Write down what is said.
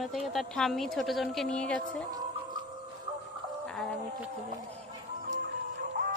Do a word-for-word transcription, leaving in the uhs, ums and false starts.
থেকে তার ঠাম্মি ছোট জনকে নিয়ে গেছে, আর আমি তো ঘুরে।